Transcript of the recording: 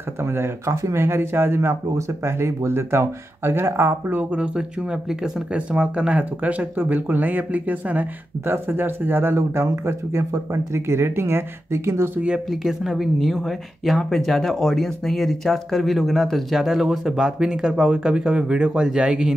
खत्म हो जाएगा। काफ़ी महंगा रिचार्ज है, मैं आप लोगों से पहले ही बोल देता हूँ। अगर आप लोगों को दोस्तों चूम एप्लीकेशन का इस्तेमाल करना है तो कर सकते हो, बिल्कुल नई एप्लीकेशन है, 10,000 से ज़्यादा लोग डाउनलोड कर चुके हैं, 4.3 की रेटिंग है। लेकिन दोस्तों ये एप्लीकेशन अभी न्यू है, यहाँ पे ज़्यादा ऑडियंस नहीं है। रिचार्ज कर भी लोगे ना तो ज़्यादा लोगों से बात भी नहीं कर पाओगे, कभी कभी वीडियो कॉल जाएगी ही।